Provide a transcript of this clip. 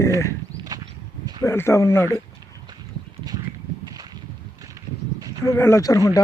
వెళ్తూ ఉన్నాడు. వెళ్ళొచ్చు అనుకుంటా.